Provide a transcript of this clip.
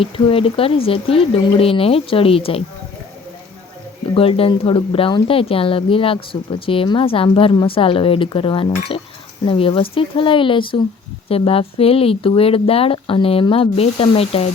મીઠું એડ કરી, જેથી ડુંગળીને ચડી જાય. ગોલ્ડન થોડુંક બ્રાઉન થાય ત્યાં લગી રાખશું. પછી એમાં સાંભાર મસાલો એડ કરવાનો છે અને વ્યવસ્થિત હલાવી લેશું. જે બાફેલી તુવેર દાળ અને એમાં 2 ટમેટાં એડ.